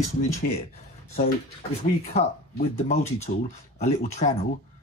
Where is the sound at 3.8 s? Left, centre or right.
Left.